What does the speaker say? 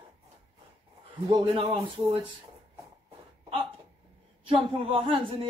Rolling our arms forwards, up, jumping with our hands in the